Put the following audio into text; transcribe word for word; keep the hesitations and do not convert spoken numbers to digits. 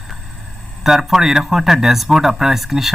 তারপর এরকম একটা ড্যাশবোর্ড আপনার স্ক্রিনের।